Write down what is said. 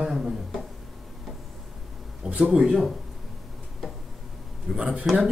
양반이야. 없어 보이죠? 얼마나 편리합니까?